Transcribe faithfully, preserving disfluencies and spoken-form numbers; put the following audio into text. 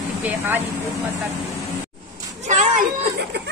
बेहाली मत।